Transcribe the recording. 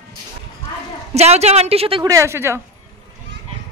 যাও যাও, আন্টির সাথে ঘুরে আসো, যাও।